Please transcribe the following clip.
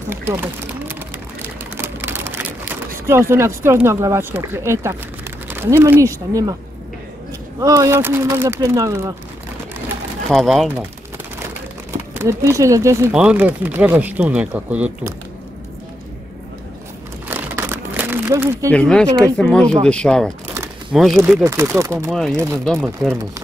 Probaj. Skroz onak, skroz naglavačke, e tak. A nema ništa, nema. O, ja sam je možda prenalila. Pa valjda. Ne piše da 10. Onda si trebaš tu nekako do tu. 10 Jer znaš kaj se može dešavati? Može biti da ti je to kao moja jedna doma termos.